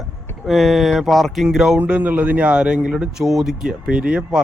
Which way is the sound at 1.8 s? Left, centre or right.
Right.